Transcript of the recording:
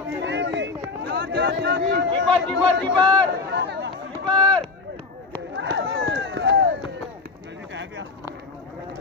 Keeper, keeper, keeper, keeper.